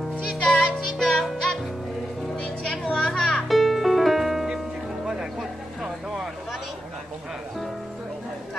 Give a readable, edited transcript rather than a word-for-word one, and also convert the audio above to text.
记得记得要领钱膜哈。